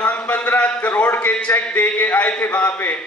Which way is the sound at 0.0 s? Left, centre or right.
Left.